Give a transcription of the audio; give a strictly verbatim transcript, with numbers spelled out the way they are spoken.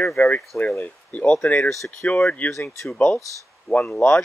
Very clearly. The alternator is secured using two bolts, one large.